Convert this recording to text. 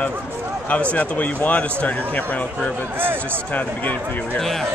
Obviously not the way you wanted to start your Camp Randall career, but this is just kind of the beginning for you here. Yeah.